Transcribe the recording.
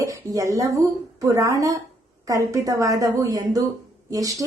ಎಲ್ಲವೂ ಪುರಾಣ ಕಲ್ಪಿತವಾದವು ಎಂದು ಎಷ್ಟೇ.